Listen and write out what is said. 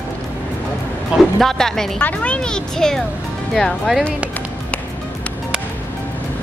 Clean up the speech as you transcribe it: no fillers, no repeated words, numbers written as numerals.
Not that many. Why do we need two? Yeah, why do we need...